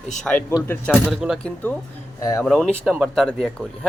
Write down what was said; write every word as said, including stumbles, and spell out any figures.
এই ষাট ভোল্টের চার্জারগুলো কিন্তু আমরা উনিশ নাম্বার তার দিয়ে করি। হ্যাঁ।